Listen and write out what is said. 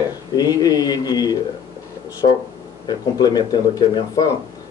E só complementando aqui a minha fala,